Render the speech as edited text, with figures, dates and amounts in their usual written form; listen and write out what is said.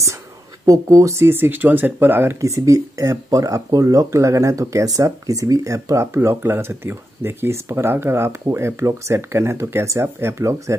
Poco C61 set पर अगर किसी भी ऐप पर आपको लॉक लगाना है तो कैसे आप किसी भी ऐप पर आप लॉक लगा सकती हो। देखिए इस प्रकार अगर आपको app lock set करना है तो कैसे आप app lock set.